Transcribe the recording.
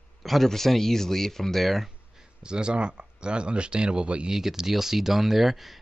100% easily from there. So that's understandable, but you need to get the DLC done there.